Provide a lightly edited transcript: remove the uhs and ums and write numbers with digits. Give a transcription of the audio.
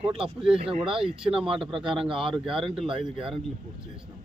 కోట్లు అప్పు చేసినా కూడా ఇచ్చిన మాట ప్రకారంగా 6 గ్యారెంటీలు 5 గ్యారెంటీలు పూర్తి చేసినాం.